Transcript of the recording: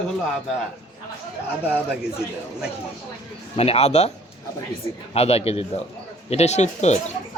হলো আদা, আদা আধা কেজি দাও নাকি? মানে আদা আধা কেজি। আধা কেজি দাও, এটা সে উত্তর।